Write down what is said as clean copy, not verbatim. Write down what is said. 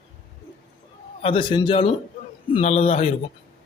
அதை செஞ்சாலும் நல்லதாக இருக்கும்.